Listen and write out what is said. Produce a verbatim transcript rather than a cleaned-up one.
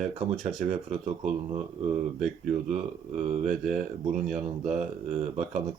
Kamu çerçeve protokolünü e, bekliyordu e, ve de bunun yanında e, bakanlık.